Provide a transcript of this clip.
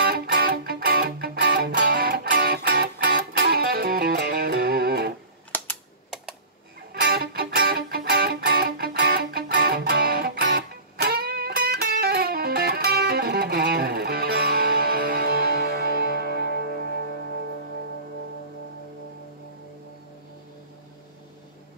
(no speech)